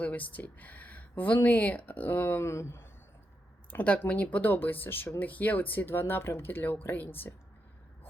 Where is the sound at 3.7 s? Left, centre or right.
Centre.